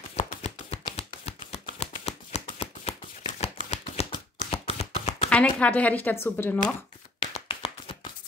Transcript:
Eine Karte hätte ich dazu bitte noch.